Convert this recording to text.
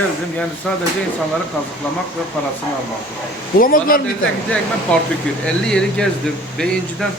Geldim yani sadece insanları kazıklamak ve parasını almak. Bana dediler Bulamadılar mı bir tane? ki direkt ben partikül. 50 yeri gezdim. Beyinciden.